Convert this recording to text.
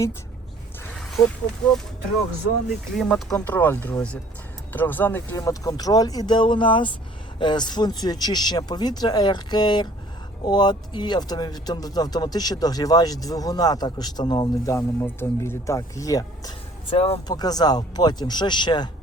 Хоп-хоп-хоп, трьохзонний клімат-контроль, друзі. Трьохзонний клімат-контроль іде у нас з функцією очищення повітря Air Care. От, і автоматичний догрівач двигуна також встановлений в даному автомобілі. Так, є. Це я вам показав. Потім, що ще?